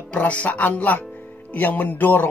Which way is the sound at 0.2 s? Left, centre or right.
Left.